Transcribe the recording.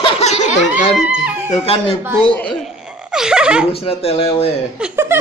Tuh kan nipu. Jurusna telewe.